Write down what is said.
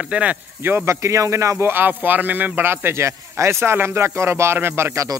करते ना, जो बकरियां होंगी ना वो आप फार्म में बढ़ाते जाए, ऐसा अल्हम्दुलिल्लाह कारोबार में बरकत होती।